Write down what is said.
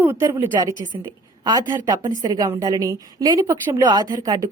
ఉత్తర్వులు జారీ చేసింది. ఆధార్ తప్పనిసరిగా ఉండాలని, లేని పక్షంలో ఆధార్ కార్డు.